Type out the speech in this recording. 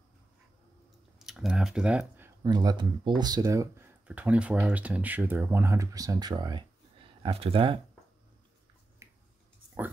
Then after that, we're going to let them both sit out for 24 hours to ensure they're 100% dry. After that, we're